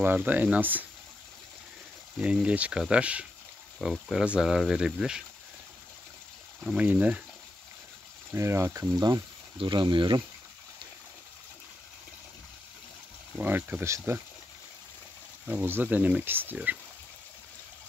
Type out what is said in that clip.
En az yengeç kadar balıklara zarar verebilir. Ama yine merakımdan duramıyorum. Bu arkadaşı da havuzda denemek istiyorum.